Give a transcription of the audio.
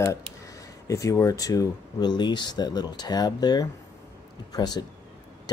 That if you were to release that little tab there, you press it.